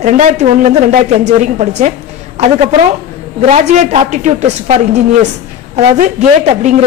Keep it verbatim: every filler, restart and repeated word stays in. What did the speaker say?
ரெண்டாயிரத்தி ஒன்றுலேருந்து ரெண்டாயிரத்தி அஞ்சு வரைக்கும் படித்தேன். அதுக்கப்புறம் Graduate Aptitude Test for Engineers, அதாவது கேட் அப்படிங்கிற.